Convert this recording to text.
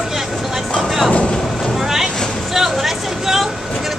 Yet until I say go. All right? So when I say go, you're gonna